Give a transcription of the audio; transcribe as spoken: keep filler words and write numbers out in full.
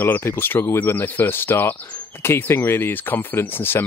A lot of people struggle with when they first start. The key thing really is confidence and semi.